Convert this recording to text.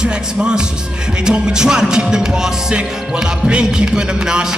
Tracks monstrous. They told me try to keep them bars sick. Well, I've been keeping them nauseous.